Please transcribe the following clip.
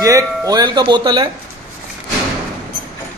ये एक ऑयल का बोतल है।